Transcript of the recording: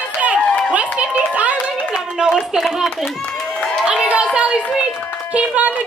West Indies Island, you never know what's gonna happen. I'm your girl, Sally Sweet. Keep on the